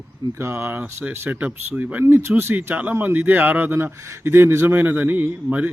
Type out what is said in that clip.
ఇంకా సెటప్స్ ఇవన్నీ చూసి చాలామంది ఇదే ఆరాధన, ఇదే నిజమైనదని మరి.